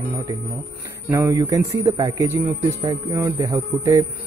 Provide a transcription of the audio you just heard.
Not anymore. Now you can see the packaging of this banknote. They have put a